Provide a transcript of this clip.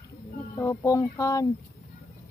Ito, pongkan.